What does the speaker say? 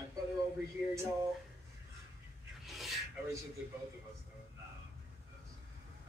Brother over here, y'all. I wish it did both of us though. No.